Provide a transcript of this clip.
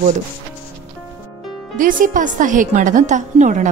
ದೇಸಿ pasta ಹೇಗೆ ಮಾಡೋದಂತ ನೋಡೋಣ.